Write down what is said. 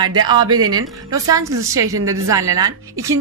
ABD'nin Los Angeles şehrinde düzenlenen 2.